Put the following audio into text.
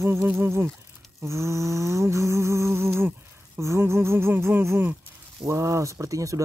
Vung vung vung vung. Vung vung vung vung vung vung vung vung vung vung. Wow, sepertinya sudah.